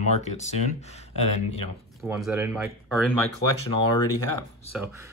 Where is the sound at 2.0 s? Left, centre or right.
Centre.